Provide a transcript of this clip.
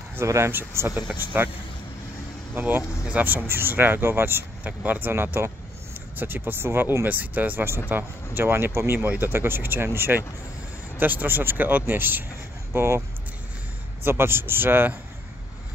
Zebrałem się, poszedłem tak czy tak, no bo nie zawsze musisz reagować tak bardzo na to, co ci podsuwa umysł, i to jest właśnie to działanie pomimo, i do tego się chciałem dzisiaj też troszeczkę odnieść, bo zobacz, że